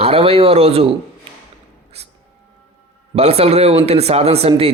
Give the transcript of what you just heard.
60వ రోజు బలసలరేవు వంతెన సాధన సమితి.